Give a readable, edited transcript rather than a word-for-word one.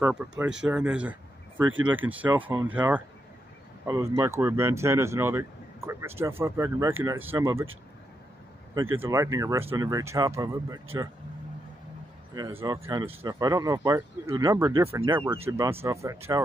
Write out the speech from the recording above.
Carpet place there, and there's a freaky looking cell phone tower. All those microwave antennas and all the equipment stuff up. I can recognize some of it. I think it's a lightning arrester on the very top of it, but yeah, there's all kind of stuff. I don't know if a number of different networks that bounce off that tower.